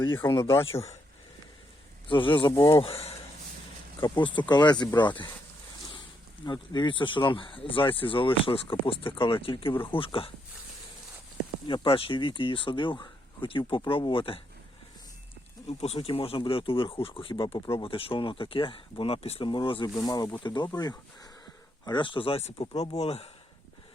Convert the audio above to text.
Заїхав на дачу, завжди забував капусту кале зібрати. От дивіться, що там зайці залишили з капусти кале, тільки верхушка. Я перший вік її садив, хотів попробувати. Ну, по суті, можна буде ту верхушку хіба попробувати, що воно таке, бо вона після морозів би мала бути доброю. А решту зайці попробували.